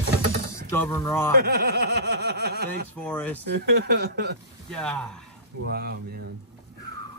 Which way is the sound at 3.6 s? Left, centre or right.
Right.